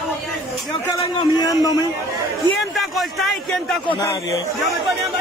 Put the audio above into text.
Yo que vengo miéndome. ¿Quién está cortado y quién está cortado? Nadie. Yo me estoy viendo.